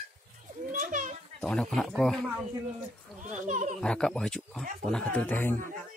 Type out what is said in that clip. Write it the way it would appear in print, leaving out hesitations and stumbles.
ᱛᱚ ᱚᱸᱰᱮ ᱠᱷᱚᱱᱟᱜ ᱠᱚ ᱨᱟᱠᱟᱵ ᱦᱤᱡᱩᱜᱼᱟ᱾ ᱛᱚ ᱚᱱᱟ ᱠᱷᱟᱹᱛᱤᱨ ᱛᱮᱦᱮᱧ᱾